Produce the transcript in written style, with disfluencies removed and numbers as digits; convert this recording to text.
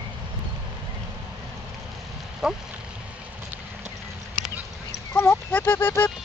Kom. Kom op, hup, hup, hup, hup.